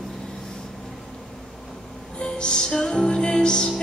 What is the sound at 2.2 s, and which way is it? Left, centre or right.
Music, left.